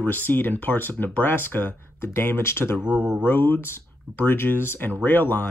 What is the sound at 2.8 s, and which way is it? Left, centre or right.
Speech, right.